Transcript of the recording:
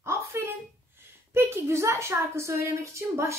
Aferin. Peki güzel şarkı söylemek için başka